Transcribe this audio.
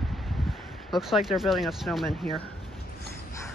Looks like they're building a snowman here.